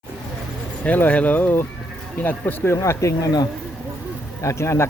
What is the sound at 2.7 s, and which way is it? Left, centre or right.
Speech, left.